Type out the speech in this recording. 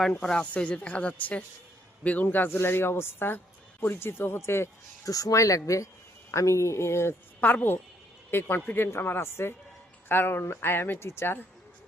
করা আছে, ওই যে দেখা যাচ্ছে বেগুন গাছগুলোর এই অবস্থা। পরিচিত হতে একটু সময় লাগবে, আমি পারবো, এই কনফিডেন্ট আমার আছে, কারণ I am a teacher.